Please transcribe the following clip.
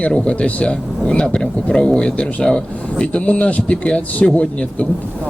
Рухатися в напрямку правової держави. І тому наш пікет сьогодні тут.